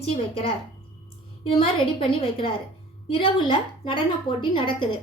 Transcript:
வைக்கிறார். இது மாதிரி ரெடி பண்ணி வைக்கிறாரு. இரவில் நடன போட்டி நடக்குது.